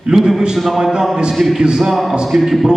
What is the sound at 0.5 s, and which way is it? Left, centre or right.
Speech, centre.